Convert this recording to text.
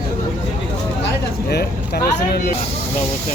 তার অবস্থা।